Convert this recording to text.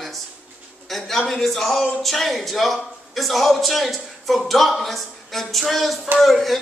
And I mean, it's a whole change, y'all. It's a whole change from darkness and transferred.